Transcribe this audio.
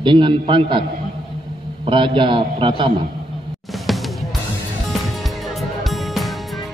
Dengan pangkat Praja Pratama.